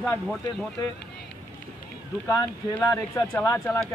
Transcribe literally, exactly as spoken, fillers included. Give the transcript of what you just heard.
ढोते ढोते दुकान ठेला रिक्शा चला चला के।